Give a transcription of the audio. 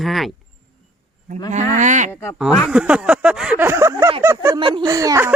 ฮ้าย มันฮาก อ๋อ มันฮากก็คือมันเหี่ยว